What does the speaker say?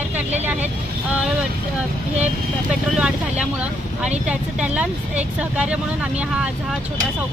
काढलेले आहेत हे पेट्रोल वाढ झाल्यामुळं आणि त्यांना एक सहकार्य म्हणून आम्ही आज हा छोटासा.